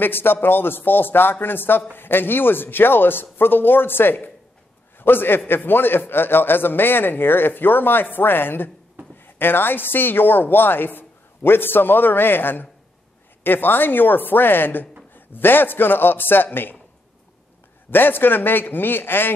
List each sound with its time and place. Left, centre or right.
0.0 s speech: left
17.9 s speech: left